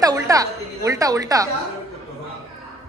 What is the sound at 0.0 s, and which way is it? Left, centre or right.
A woman's voice, centre.